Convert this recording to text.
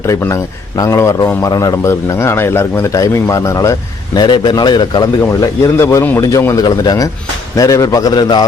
Try பண்ணாங்க, நாங்களும் வர்றோம் மரம் நடும்போது அப்படின்னாங்க. ஆனால் எல்லாருக்குமே அந்த டைமிங் மாறினதுனால நிறைய பேர்னால இதில் கலந்துக்க முடியல. இருந்த போதும் முடிஞ்சவங்க வந்து கலந்துட்டாங்க. நிறைய பேர் பக்கத்தில் இருந்து.